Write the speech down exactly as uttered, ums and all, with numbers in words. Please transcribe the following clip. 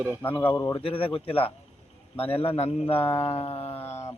ನನಗೆ ಅವ್ರು ಹೊಡೆದಿರೋದೇ ಗೊತ್ತಿಲ್ಲ. ನಾನೆಲ್ಲ ನನ್ನ.